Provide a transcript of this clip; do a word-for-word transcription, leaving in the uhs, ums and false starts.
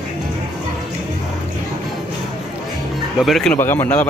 Lo peor es que no pagamos nada.